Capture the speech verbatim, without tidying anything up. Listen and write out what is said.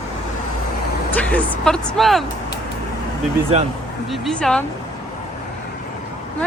Спортсмен. Бібізян. Бібізян.